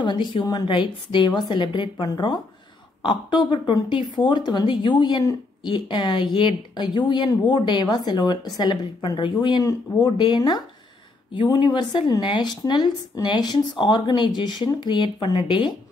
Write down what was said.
வந்து human rights டேவாக celebrate பண்ணுறோம். October 24 வந்து யூஎன்ஓ டேவாக செலிப்ரேட் பண்ணுறோம். UNO டேனா universal Nations organisation create பண்ண டே.